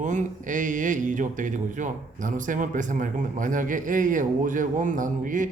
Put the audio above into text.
A의 2제곱 되게 되고, 그죠? 나눗셈은 뺄셈 그러면 만약에 A의 5제곱 나누기.